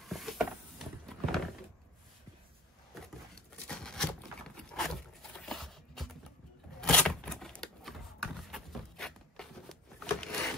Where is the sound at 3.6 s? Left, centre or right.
Centre.